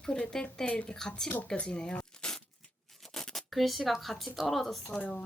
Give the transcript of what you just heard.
테이프를 뗄 때 이렇게 같이 벗겨지네요. 글씨가 같이 떨어졌어요.